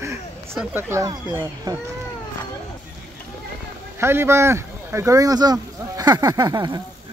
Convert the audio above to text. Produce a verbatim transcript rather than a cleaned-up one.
Santa Claus, yeah. Hi, Liban. Are you going also?